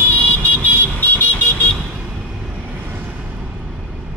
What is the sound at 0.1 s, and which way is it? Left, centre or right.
Vehicle, left.